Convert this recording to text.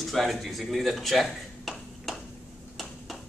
Strategies. You can either check.